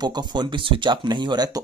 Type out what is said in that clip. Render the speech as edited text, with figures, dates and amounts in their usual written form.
का फोन भी switch off नहीं हो रहा है। तो